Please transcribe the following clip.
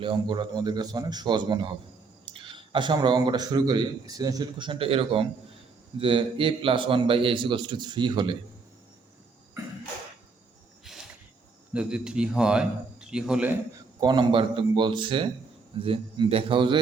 অঙ্কটা তোমাদের কাছে অনেক সহজ মনে হবে। আসো আমরা অঙ্কটা শুরু করি। সৃজনশীল কোশ্চেনটা এরকম যে a plus one by a equals to 3 হলে, যদি 3 হয়, 3 হলে ক নাম্বার বলছে যে দেখাও যে।